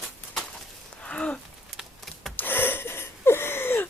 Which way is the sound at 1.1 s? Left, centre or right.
Centre.